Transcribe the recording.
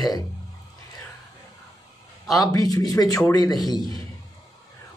है। आप बीच बीच में छोड़े नहीं।